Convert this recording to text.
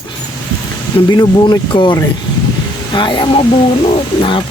Nung binubunot ko rin, ayaw mabunot.